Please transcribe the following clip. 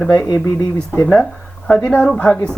By ABD ವಿಸ್ತೀರ್ಣ 16 ಭಾಗಿಸು.